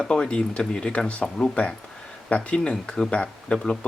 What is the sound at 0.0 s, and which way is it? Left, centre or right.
Speech, centre.